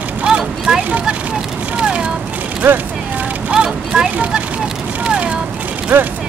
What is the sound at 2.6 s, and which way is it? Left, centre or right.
Speech, right.